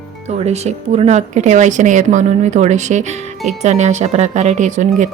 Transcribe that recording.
थोडेसे पूर्ण अख्खे ठेवायचे नाही आहेत, म्हणून मी थोडेसे एक चणे अशा प्रकारे ठेचून घेतले.